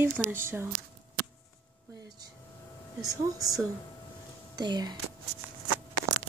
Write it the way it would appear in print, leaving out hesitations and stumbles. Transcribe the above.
Cleveland Show, which is also there.